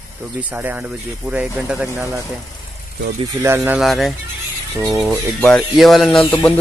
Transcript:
तो अभी 8:30 बजे, पूरा 1 घंटा तक नल आते हैं। तो अभी फ़िलहाल नल आ रहे हैं। तो एक बार ये वाला नल तो बंद।